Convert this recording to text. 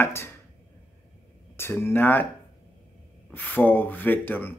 To not fall victim